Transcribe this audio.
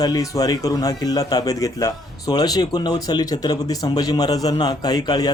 साली स्वारी करून हा किल्ला ताब्यात घेतला. 1689 साली छत्रपती संभाजी महाराजांना काही काळ या